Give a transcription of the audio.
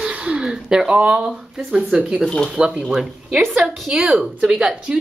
They're all, this one's so cute, this little fluffy one. You're so cute. So we got two